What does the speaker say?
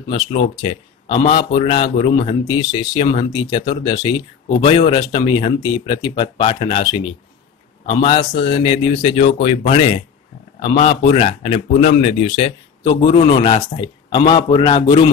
શ્લોક છે, અમાપૂર્ણા ગુરુમ હંતિ શિષ્યમ હંતિ ચતુર્દશી ઉભયોરષ્ટમી હંતિ પ્રતિપત પાઠનાશિની. અમાસને દિવસે જો કોઈ ભણે અમાપૂર્ણા અને પૂનમને દિવસે તો ગુરુનો નાશ થાય. અમાપૂર્ણા ગુરુ.